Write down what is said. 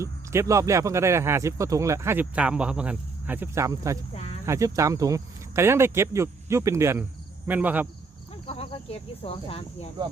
เก็บรอบแรกเพิ่นก็ได้50กว่าถุงแหละ53บ่ครับเพิ่น53 53ถุงก็ยังได้เก็บอยู่เป็นเดือนแม่นบ่ครับ มันก็เขาก็เก็บอยู่สองสามเทียน